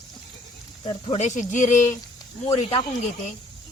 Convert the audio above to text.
तर थोडेसे जिरे, मोहरी टाकून घेते.